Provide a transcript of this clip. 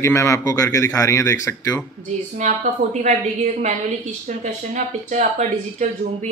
कि मैम आपको करके दिखा रही हैं, देख सकते हो जी। इसमें आपका 45 डिग्री एक manually keystone question है, पिक्चर आपका डिजिटल जूम भी।